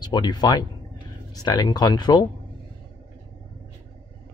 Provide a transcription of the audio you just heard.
Spotify, styling control.